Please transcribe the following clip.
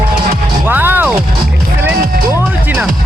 Wow, excellent goal China.